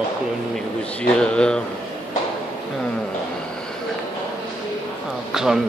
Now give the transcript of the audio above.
Auckland Museum. Auckland.